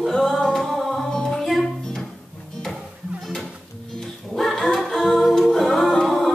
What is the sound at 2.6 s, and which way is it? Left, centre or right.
Music, centre.